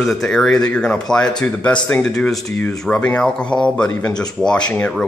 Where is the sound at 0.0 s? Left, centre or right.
Centre.